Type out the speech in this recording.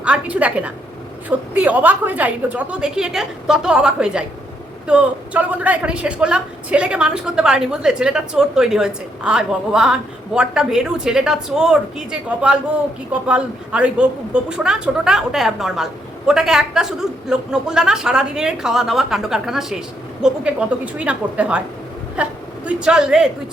আর কিছু দেখে না। সত্যি অবাক হয়ে যায়, যত দেখি একে তত অবাক হয়ে যায়। তো চলো বন্ধুরা, এখানেই শেষ করলাম। ছেলেকে মানুষ করতে পারেনি বুঝলে, ছেলেটা চোর তৈরি হয়েছে। আয় ভগবান, বরটা ভেরু, ছেলেটা চোর, কি যে কপাল গো, কি কপাল। আর ওই গোপু সোনা ছোটটা, ওটা অ্যাবনর্মাল, ওটাকে একটা শুধু নকুলদানা, সারাদিনের খাওয়া দাওয়া কাণ্ড কারখানা শেষ। গপুকে কত কিছুই না করতে হয়। হ্যাঁ, তুই চল রে, তুই।